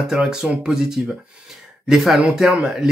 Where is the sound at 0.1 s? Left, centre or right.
Centre.